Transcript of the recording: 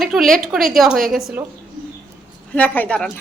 একটু লেট করে দেওয়া হয়ে গেছিলো, দেখাই দাঁড়ান।